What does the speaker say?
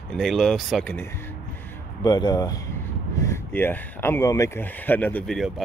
And they love sucking it. But yeah, I'm gonna make another video about